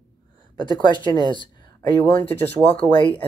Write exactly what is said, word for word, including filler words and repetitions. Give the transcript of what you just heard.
But the question is, are you willing to just walk away and